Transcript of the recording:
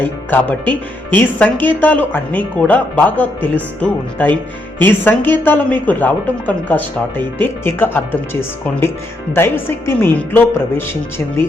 కాబట్టి ఈ సంకేతాలు అన్నీ కూడా బాగా తెలుస్తూ ఉంటాయి. ఈ సంకేతాలు మీకు రావటం కనుక స్టార్ట్ అయితే ఇక అర్థం చేసుకోండి, దైవశక్తి మీ ఇంట్లో ప్రవేశించింది.